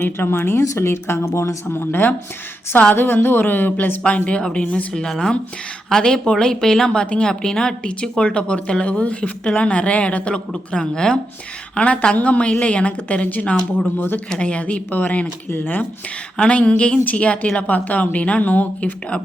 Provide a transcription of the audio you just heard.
அப்படின்ற மாதிரியும் சொல்லியிருக்காங்க போனஸ் அமௌண்ட்டை. ஸோ அது வந்து ஒரு ப்ளஸ் பாயிண்ட்டு அப்படின்னு சொல்லலாம். அதே போல் இப்போ எல்லாம் பார்த்தீங்க அப்படின்னா டிச்சிகோல்ட்டை பொறுத்தளவு கிஃப்ட்டுலாம் நிறைய இடத்துல கொடுக்குறாங்க. ஆனால் தங்கமயிலில் எனக்கு தெரிஞ்சு நான் போடும்போது கிடையாது, இப்போ வர எனக்கு இல்லை. ஆனால் இங்கேயும் ஜிஆர்டியில் பார்த்தோம் அப்படின்னா நோ கிஃப்ட்.